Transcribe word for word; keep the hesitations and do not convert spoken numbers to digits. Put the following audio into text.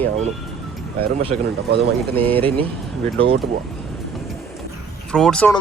ആവണു, വയറും വിശക്കുന്നുണ്ട്. അപ്പോൾ അത് വാങ്ങിയിട്ട് നേരെ ഇനി വീട്ടിലോട്ട് പോവാം. ഫ്രൂട്ട്സ്.